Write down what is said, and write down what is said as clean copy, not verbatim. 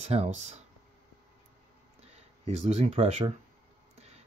House. He's losing pressure.